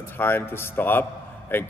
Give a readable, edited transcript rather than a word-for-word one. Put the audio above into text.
Time to stop and